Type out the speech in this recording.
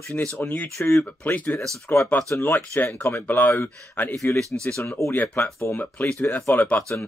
Watching this on YouTube, please do hit that subscribe button, like, share and comment below. And if you're listening to this on an audio platform, please do hit that follow button.